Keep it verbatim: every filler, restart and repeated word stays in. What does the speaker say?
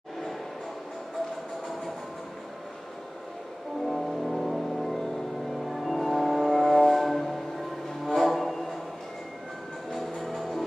(no speech)